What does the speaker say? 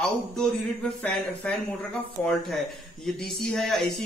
Outdoor unit में fan motor का fault है, ये डीसी है या एसी।